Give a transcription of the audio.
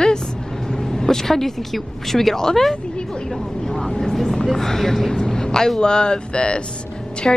This? Which kind do you think you, should we get all of it? He will eat a whole meal off this. This irritates me. I love this.